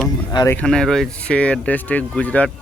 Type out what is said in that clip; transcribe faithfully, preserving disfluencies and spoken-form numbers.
আর এখানে রয়েছে অ্যাড্রেসটি গুজরাট।